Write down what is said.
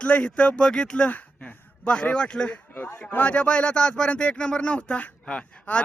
इथं बघितलं, भारी वाटलं. माझ्या बैलाचा आजपर्यंत एक नंबर नव्हता. आज.